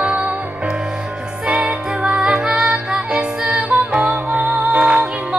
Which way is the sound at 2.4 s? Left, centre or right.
Centre.